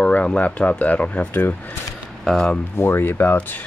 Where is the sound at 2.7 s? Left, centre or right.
Left.